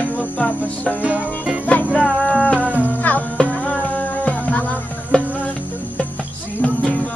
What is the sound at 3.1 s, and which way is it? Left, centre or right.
Music, left.